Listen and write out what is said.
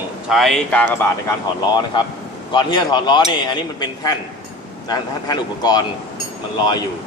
ใช้กากบาทในการถอดล้อนะครับ ก่อนที่จะถอดล้อนี่ อันนี้มันเป็นแท่น นะแท่นอุปกรณ์มันลอยอยู่